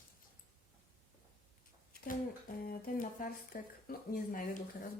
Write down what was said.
Ten naparstek, no nie znajdę go teraz.